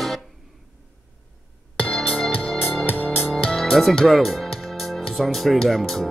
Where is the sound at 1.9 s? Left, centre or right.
Centre.